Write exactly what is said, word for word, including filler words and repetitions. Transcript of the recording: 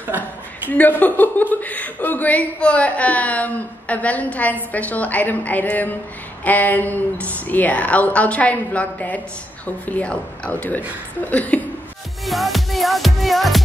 No, we're going for um, a Valentine's special item item, and yeah, I'll I'll try and vlog that. Hopefully, I'll I'll do it. So. Give me your, give me your, give me your.